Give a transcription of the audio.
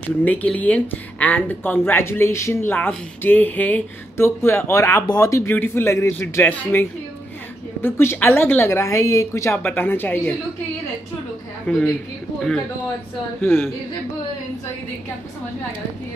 जुड़ने के लिए and congratulation, last day है तो और आप बहुत ही ब्यूटीफुल लग रही है इस ड्रेस में, तो कुछ अलग लग रहा है, ये कुछ आप बताना चाहिए? ये लुक है, ये रेट्रो लुक है, आपको देख के पोल्का डॉट्स और ये रिबन्स और ये देख के आपको समझ में आ गया कि।